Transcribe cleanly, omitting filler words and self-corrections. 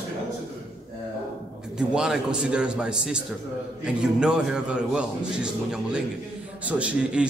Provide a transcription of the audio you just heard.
The one I consider as my sister, and you know her very well, she's Munyamulenge. So she